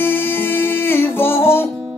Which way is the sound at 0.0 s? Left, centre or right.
Left.